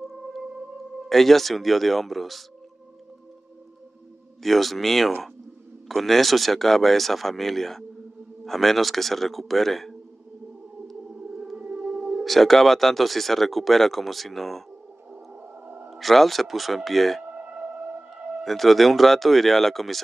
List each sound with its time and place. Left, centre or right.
1.0 s speech: centre
4.4 s speech: centre
11.1 s music: centre
11.5 s music: right
12.3 s speech: centre
15.6 s a sound: right
15.9 s speech: centre
17.2 s sonar: right
18.4 s speech: centre